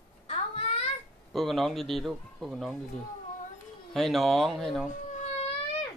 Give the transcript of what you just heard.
เอามา พูดกับน้องดีๆลูกพูดกับน้องดีๆ ให้น้องให้น้อง